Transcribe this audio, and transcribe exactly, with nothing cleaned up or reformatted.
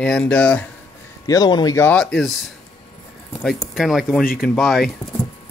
And uh, the other one we got is like kind of like the ones you can buy.